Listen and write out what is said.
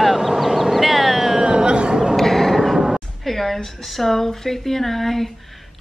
No. Hey guys, so Faithy and I